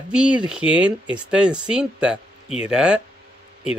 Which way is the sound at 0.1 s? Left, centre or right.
Centre.